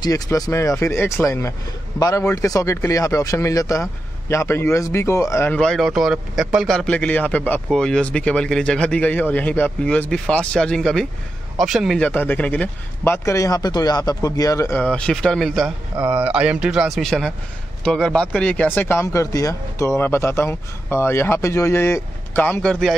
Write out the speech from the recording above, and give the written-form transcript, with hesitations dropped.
HTX plus में या फिर एक्स लाइन में। 12 वोल्ट के सॉकेट के लिए यहाँ पे ऑप्शन मिल जाता है। यहाँ पे USB को एंड्रॉयड ऑटो और एप्पल कारप्ले के लिए यहाँ पे आपको USB cable के लिए जगह दी गई है और यहीं पे आपको USB fast charging का भी ऑप्शन मिल जाता है देखने के लिए। बात करें यहाँ पे तो यहाँ पे आपको गियर शिफ्टर मिलता है, IMT transmission है। तो अगर बात करिए कैसे काम करती है तो मैं बताता हूँ। यहाँ पे जो ये काम करती है।